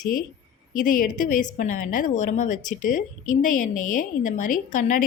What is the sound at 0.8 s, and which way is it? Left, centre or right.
A woman's voice, left.